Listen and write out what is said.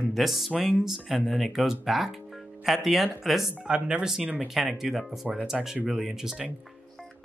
And this swings and then it goes back at the end. I've never seen a mechanic do that before. That's actually really interesting.